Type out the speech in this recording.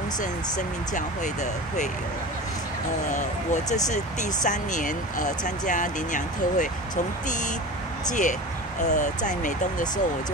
盛生命教会的会友。我这是第3年参加灵粮特会，从第一届在美东的时候我就。